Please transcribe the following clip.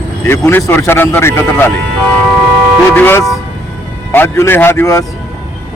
19 वर्षानंतर एकत्र झाले. तो दिवस 5 जुलै हा दिवस.